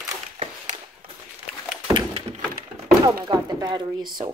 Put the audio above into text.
Oh my god, the battery is so